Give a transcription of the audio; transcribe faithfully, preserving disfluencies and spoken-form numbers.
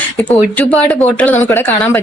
ഇപ്പോൾ ഒരുപാട് ബോട്ടുകൾ നമുക്കിവിടെ കാണാൻ പറ്റും.